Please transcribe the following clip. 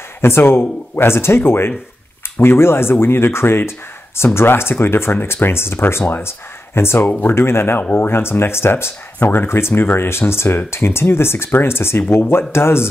And so as a takeaway, we realized that we need to create some drastically different experiences to personalize. And so we're doing that now. We're working on some next steps, and we're going to create some new variations to continue this experience to see, well, what does